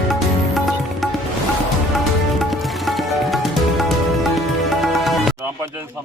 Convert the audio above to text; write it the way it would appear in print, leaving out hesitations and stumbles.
Gram panchayat.